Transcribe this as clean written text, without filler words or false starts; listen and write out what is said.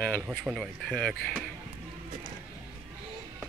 And which one do I pick?